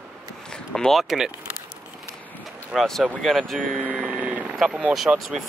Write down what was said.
I'm liking it. Right, so we're going to do a couple more shots with